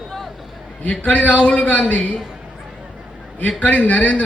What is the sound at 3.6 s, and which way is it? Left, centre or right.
Speech, left.